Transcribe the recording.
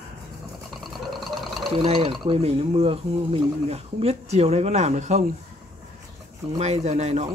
Trưa nay ở quê mình nó mưa, không mình không biết chiều nay có làm được không. May giờ này nó.